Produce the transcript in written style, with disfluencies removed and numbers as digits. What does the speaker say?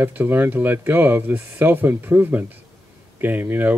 Have to learn to let go of this self-improvement game. You know,